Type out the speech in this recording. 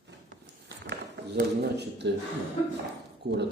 Зазначити, ну, коротко.